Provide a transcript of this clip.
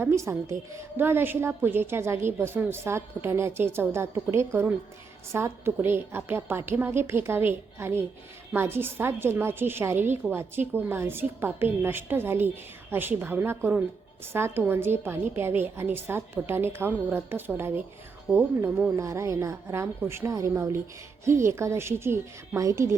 मी सांगते. द्वादशीला पूजेच्या जागी बसून 7 फुटाण्याचे 14 तुकडे करून 7 तुकडे आपल्या पाठीमागे फेकावे आणि माझी 7 जन्माची शारीरिक, वाचिक व मानसिक पापे नष्ट झाली अशी भावना करून 7 वंजे पाणी प्यावे आणि 7 फुटाणे खाऊन व्रत सोडावे. ओम नमो नारायणा. रामकृष्ण हरिमाऊली. ही एकादशीची माहिती दिली.